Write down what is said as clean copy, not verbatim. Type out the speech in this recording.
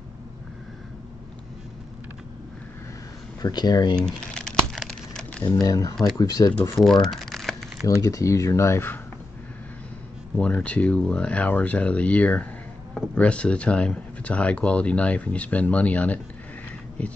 for carrying. And then, like we've said before, you only get to use your knife 1 or 2 hours out of the year. The rest of the time, if it's a high quality knife and you spend money on it, it's